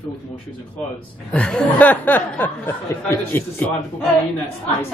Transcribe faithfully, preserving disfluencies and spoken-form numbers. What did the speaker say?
With more shoes and clothes. So the fact that she's decided to put me in that space.